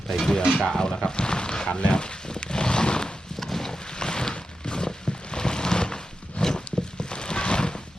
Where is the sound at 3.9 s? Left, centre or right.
Left.